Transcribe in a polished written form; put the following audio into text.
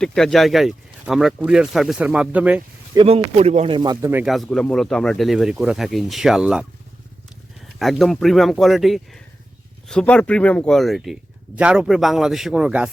প্রত্যেকটা জায়গায় আমরা কুরিয়ার সার্ভিসের মাধ্যমে এবং পরিবহনের মাধ্যমে গাছগুলো মূলত আমরা ডেলিভারি করে থাকি ইনশাআল্লাহ। একদম premium quality, super premium quality, যার উপরে বাংলাদেশে কোনো গাছ।